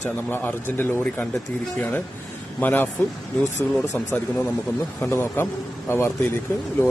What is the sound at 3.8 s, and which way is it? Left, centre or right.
A man's voice, left.